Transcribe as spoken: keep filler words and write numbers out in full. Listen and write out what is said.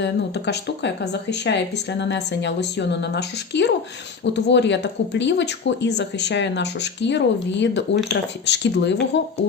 Ну, така штука, яка захищає після нанесення лосьйону на нашу шкіру, утворює таку плівочку і захищає нашу шкіру від ультраф... шкідливого.